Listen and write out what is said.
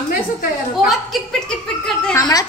बहुत किटपिट किटपिट करते हैं। हमरा।